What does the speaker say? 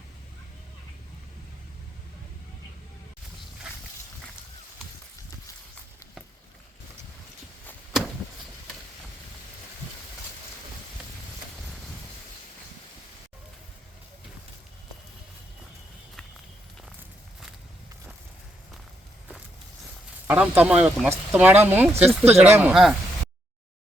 Madam ತಮ್ಮ, ಇವತ್ತು ಮಸ್ತ್ ಮಾಡಾಮು, ಶಿಸ್ತು ಜಡ್ಯಾಮು. ಹಾ.